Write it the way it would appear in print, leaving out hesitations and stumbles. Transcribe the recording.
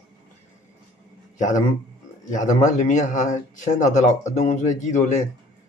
ရာဇမလင်မယားဟာချမ်းသာသလောက်အသုံးအစွဲကြီးသော်လည်း။